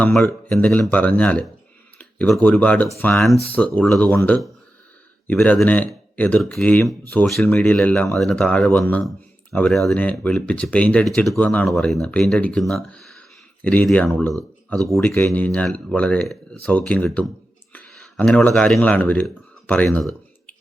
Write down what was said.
നമ്മൾ എന്തെങ്കിലും പറഞ്ഞാൽ ഇവർക്ക് ഒരുപാട് ഫാൻസ് ഉള്ളതുകൊണ്ട് ഇവരതിനെ എതിർക്കുകയും സോഷ്യൽ മീഡിയയിലെല്ലാം അതിന് താഴെ വന്ന് അവർ അതിനെ വെളുപ്പിച്ച് പെയിൻ്റ് അടിച്ചെടുക്കുക എന്നാണ് പറയുന്നത്. പെയിൻ്റ് അടിക്കുന്ന രീതിയാണുള്ളത്. അത് കൂടിക്കഴിഞ്ഞ് കഴിഞ്ഞാൽ വളരെ സൗഖ്യം കിട്ടും. അങ്ങനെയുള്ള കാര്യങ്ങളാണ് ഇവർ പറയുന്നത്.